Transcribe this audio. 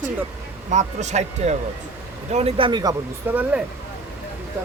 সুন্দর। মাত্র 60 টাকা গজ। এটা অনেক দামি কাপড়, বুঝতে পারলেন?